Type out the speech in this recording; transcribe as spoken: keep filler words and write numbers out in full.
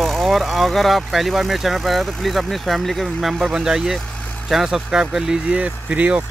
और अगर आप पहली बार मेरे चैनल पर आए हो तो प्लीज़ अपनी फैमिली के मेंबर बन जाइए, चैनल सब्सक्राइब कर लीजिए, फ्री ऑफ।